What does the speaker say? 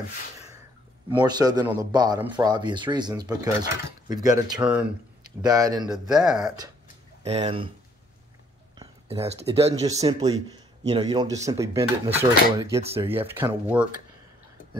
More so than on the bottom for obvious reasons, because we've got to turn that into that, and it has to, it doesn't just simply, you know, you don't just simply bend it in a circle and it gets there. You have to kind of work.